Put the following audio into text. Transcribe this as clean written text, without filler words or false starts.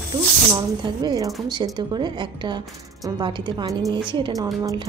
একটু নরম থাকবে এরকম সেদ্ধ করে একটা বাটিতে পানি নিয়েছি। এটা নর্মাল।